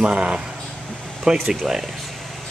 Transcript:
My plexiglass.